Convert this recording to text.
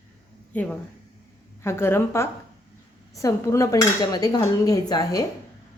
हे बघा, हा गरम पाक संपूर्णपणे ह्याच्यामध्ये घालून घ्यायचा आहे.